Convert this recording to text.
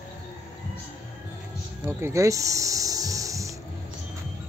Okay guys.